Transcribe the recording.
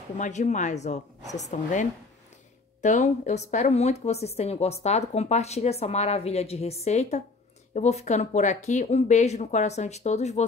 Espuma demais, ó. Vocês estão vendo? Então, eu espero muito que vocês tenham gostado. Compartilhe essa maravilha de receita. Eu vou ficando por aqui. Um beijo no coração de todos vocês.